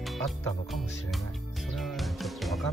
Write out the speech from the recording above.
あったのかもしれない。それはね、ちょっとわかん